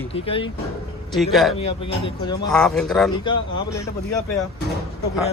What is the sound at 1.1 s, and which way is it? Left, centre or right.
A man's voice, centre.